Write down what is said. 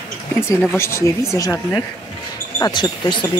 Więcej nowości nie widzę żadnych. Patrzę tutaj sobie.